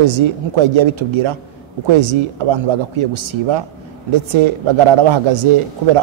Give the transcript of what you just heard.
Ukwezi nk'uko yagiye abitubwira, ukwezi abantu bagakwiye gusiba ndetse bagarara bahagaze kubera.